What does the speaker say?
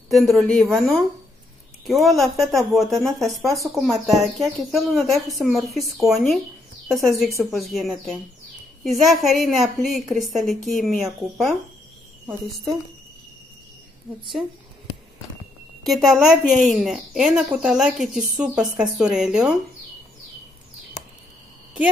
Δεντρολίβανο και όλα αυτά τα βότανα θα σπάσω κομματάκια και θέλω να τα έχω σε μορφή σκόνη. Θα σας δείξω πώς γίνεται. Η ζάχαρη είναι απλή κρυσταλλική, μία κούπα. Ορίστε. Έτσι. Και τα λάδια είναι ένα κουταλάκι της σούπας καστορέλαιο και